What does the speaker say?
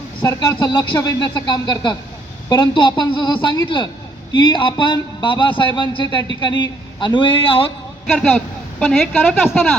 सरकारचं लक्ष वेधण्याचं काम करतात. परंतु आपण जसं सांगितलं की आपण बाबासाहेबांचे त्या ठिकाणी अनुयायी आहोत, करत आहोत, पण हे करत असताना.